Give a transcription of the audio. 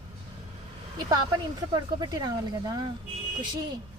ఈ పాపని ఇంట్లో పడుకోబెట్టి రావాలి కదా ఖుషి.